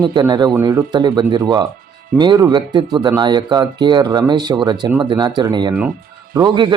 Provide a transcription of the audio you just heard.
ನೆರವು ನೀಡುತ್ತಲೇ ಬಂದಿರುವ ಮೇರು ವ್ಯಕ್ತಿತ್ವದ ನಾಯಕ ಕೆಆರ್ ರಮೇಶ್ ಅವರ ಜನ್ಮ ದಿನಾಚರಣೆಯನ್ನು ರೋಗಿಗಳ.